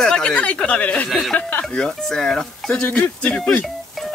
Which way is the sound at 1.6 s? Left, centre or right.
Centre.